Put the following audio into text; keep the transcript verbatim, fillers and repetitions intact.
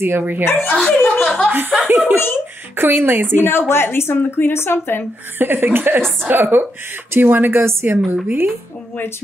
Over here. Are you kidding me? Queen? Queen Lazy. You know what? At least I'm the queen of something. I guess so. Do you want to go see a movie? Which